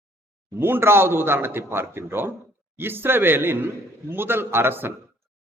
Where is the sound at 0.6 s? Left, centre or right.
Right.